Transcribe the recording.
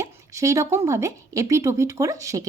সেই রকমভাবে এপিট ওপিট করে সেকে।